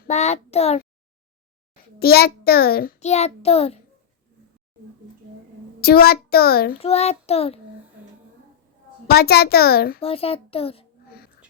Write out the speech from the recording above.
72, 73, 73, 74, 74, 75, 75।